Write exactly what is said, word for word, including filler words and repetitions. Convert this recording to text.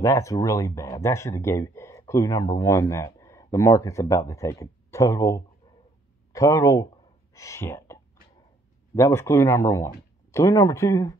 That's really bad. That should have gave clue number one that the market's about to take a total, total shit. That was clue number one. Clue number two.